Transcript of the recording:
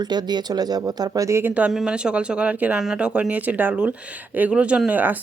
উল্টে দিয়ে চলে যাব। তারপরে এদিকে কিন্তু আমি মানে সকাল সকাল আর কি রান্নাটাও করে নিয়েছি, ডালুল এগুলোর জন্য।